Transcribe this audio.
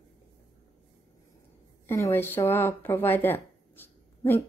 Anyway, so I'll provide that link.